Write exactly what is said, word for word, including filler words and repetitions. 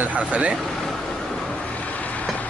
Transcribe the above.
الحرف هذا.